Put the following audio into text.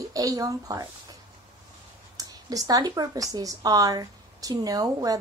Eyong Park. The study purposes are to know